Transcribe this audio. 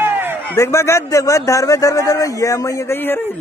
देखबा गद देखबा धरबे धरबे धरबे ये मैं गई है।